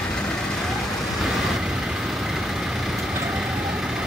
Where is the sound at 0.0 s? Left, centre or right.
Centre.